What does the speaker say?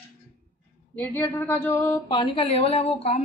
Radiator का जो पानी का लेवल है वो कम।